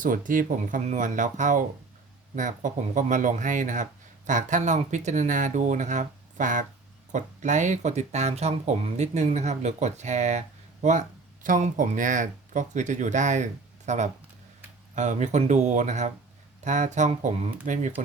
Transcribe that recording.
สูตรที่ผมคำนวณแล้วเข้า นะครับก็ผมก็มาลงให้นะครับ ฝากท่านลองพิจารณาดูนะครับ ฝากกดไลค์กดติดตามช่องผมนิดนึงนะครับ หรือกดแชร์เพราะว่าช่องผมเนี่ยก็คือจะอยู่ได้สำหรับ มีคนดูนะครับ ถ้าช่องผมไม่มีคน